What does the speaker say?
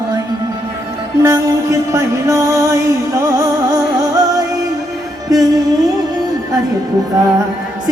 ย นั่งคิดไปลอยลอย ถึง อดีตผู้ขา